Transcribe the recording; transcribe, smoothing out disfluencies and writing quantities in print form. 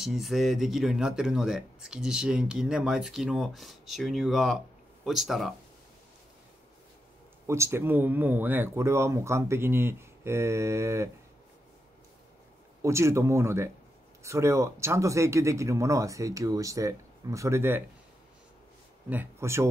申請できるようになってるので、築地支援金ね、毎月の収入が落ちたら、落ちて、もうね、これはもう完璧に、落ちると思うので、それをちゃんと請求できるものは請求をして、もうそれで、ね、保証。